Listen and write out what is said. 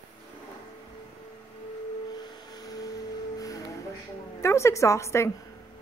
That was exhausting.